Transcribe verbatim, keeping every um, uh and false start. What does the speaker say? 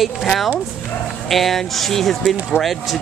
Eight pounds, and she has been bred to